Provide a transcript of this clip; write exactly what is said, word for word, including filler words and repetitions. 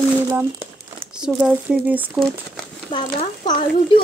নিলাম sugar free biscuit. বাবা, পাউরুটি।